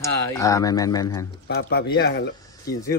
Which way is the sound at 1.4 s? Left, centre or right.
Left.